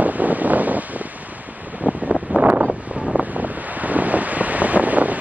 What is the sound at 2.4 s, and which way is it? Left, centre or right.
Wind, right.